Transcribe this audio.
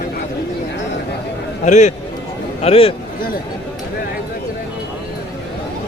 అరే అరే.